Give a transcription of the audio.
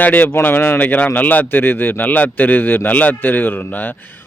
பின்னாடியே போனவன் என்ன நினைக்கிறான், நல்லா தெரியுது, நல்லா தெரியுது, நல்லா தெரியுதுன்னு.